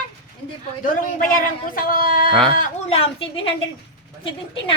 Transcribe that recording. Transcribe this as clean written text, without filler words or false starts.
Hindi po. Ito Durong bayaran ko sa Ha? ulam, 779.